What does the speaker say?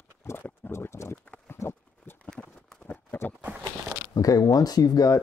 Okay, once you've got